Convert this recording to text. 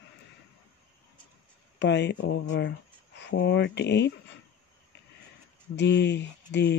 Pi over 48 d.